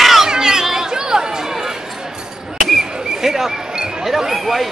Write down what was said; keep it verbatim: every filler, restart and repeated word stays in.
Head up. Head up and wave.